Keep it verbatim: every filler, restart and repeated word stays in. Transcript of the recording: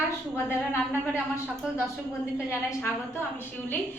সুভদ্রা রান্নাঘরে আমার সকল দর্শক বন্ধুকে জানাই স্বাগত। আমি শিউলি।